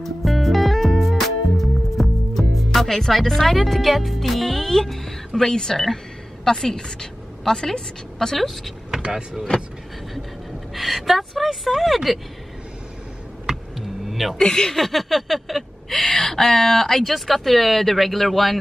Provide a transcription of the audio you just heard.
Okay, so I decided to get the Razer Basilisk. Basilisk? Basilisk? Basilisk. That's what I said! No. I just got the regular one.